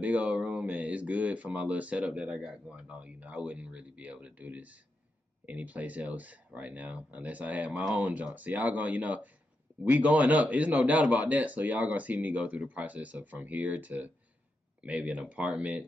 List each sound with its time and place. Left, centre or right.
0.0 s speech: centre